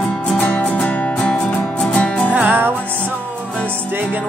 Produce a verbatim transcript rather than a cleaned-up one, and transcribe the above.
I was so mistaken.